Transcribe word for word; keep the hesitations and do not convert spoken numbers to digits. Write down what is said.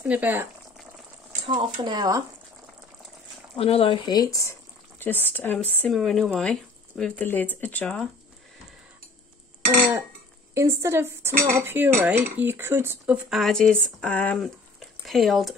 In about half an hour on a low heat, just um, simmering away with the lid ajar. Uh, instead of tomato puree, you could have added um, peeled.